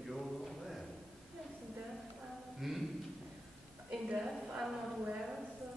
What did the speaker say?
You're not there. Yes, in death. Hmm? In death, I'm not aware, so.